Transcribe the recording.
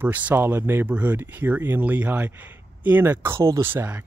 Solid neighborhood here in Lehi in a cul-de-sac.